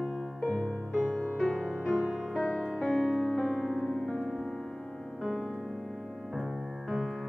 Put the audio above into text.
(no speech)